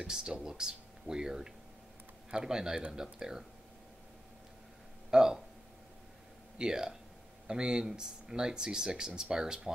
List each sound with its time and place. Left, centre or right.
0.0 s speech: centre
5.1 s speech: centre
6.6 s speech: centre